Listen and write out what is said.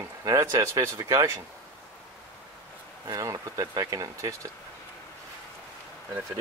Now that's our specification. And I'm going to put that back in it and test it. And if it